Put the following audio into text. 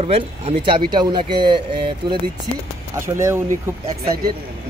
করবেন। আমি চাবিটা উনাকে তুলে দিচ্ছি। আসলে উনি খুব এক্সাইটেড।